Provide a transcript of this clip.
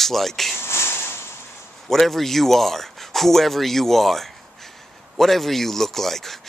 Like, whatever you are, whoever you are, whatever you look like,